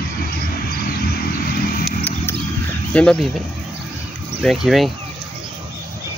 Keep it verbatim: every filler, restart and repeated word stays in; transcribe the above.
Vem, Babi, vem. Vem aqui, vem.